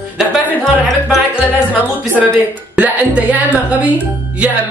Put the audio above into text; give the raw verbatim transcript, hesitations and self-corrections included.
لك ما في نهار لعبت معك أنا لازم أموت بسببك. لا انت يا اما غبي يا اما.